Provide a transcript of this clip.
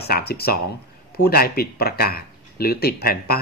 32 ผู้ใดปิดประกาศหรือติดแผ่นป้า